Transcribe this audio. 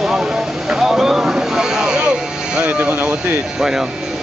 Ahí tengo una botella. Bueno.